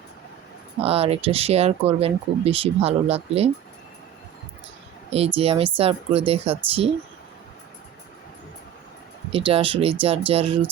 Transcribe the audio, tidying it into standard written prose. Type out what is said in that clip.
আর একটা শেয়ার করবেন খুব বেশি ভালো লাগলে। এই যে আমি সার্ভ করে দেখাচ্ছি। এটা আসলে যার যার রুচি।